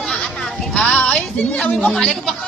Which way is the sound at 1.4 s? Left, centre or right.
Left.